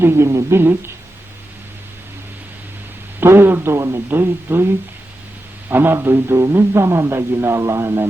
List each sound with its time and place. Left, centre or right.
0.0 s a man's voice: right
0.6 s a man's voice: right
3.2 s a sound: right
3.8 s a man's voice: right
4.1 s a man's voice: right